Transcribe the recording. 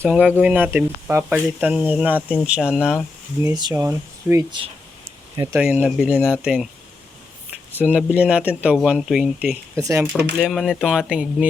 So ang gagawin natin, papalitan natin siya ng ignition switch. Ito yung nabili natin. So nabili natin to 120. Kasi ang problema nitong ating ignition